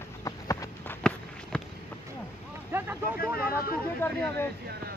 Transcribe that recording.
तू क्या करनी है?